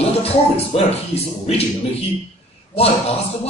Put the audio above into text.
Another province where he is origin. I mean, why? Ask.